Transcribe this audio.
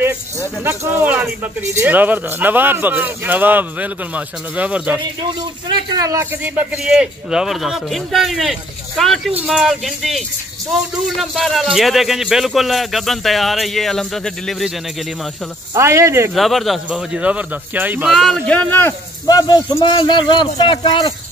नकोल वाली बकरी दे। जबरदस्त नवाब बकरी, नवाब बिल्कुल माशाल्लाह जबरदस्त। 2-2 3-3 लाख दी बकरी है। जबरदस्त। घिंदा ही नहीं कांटू माल घिंदी दो नंबर वाला। ये देखें जी बिल्कुल गब्बन तैयार है ये अल्हम्दुलिल्लाह से डिलीवरी देने के लिए माशाल्लाह। हाँ ये देख जबरदस्त बाबा जी जबरदस्त, क्या ही बात। माल घेना बाबा उस्मान नाल राब्ता कर।